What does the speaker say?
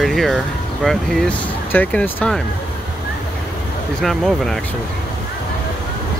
Right here, but he's taking his time. He's not moving, actually.